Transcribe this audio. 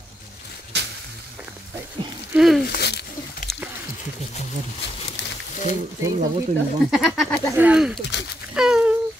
Solo la bota y nos vamos.